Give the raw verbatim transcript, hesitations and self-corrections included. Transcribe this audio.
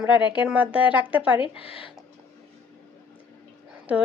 আমরা র্যাকের মধ্যে রাখতে পারি। তো।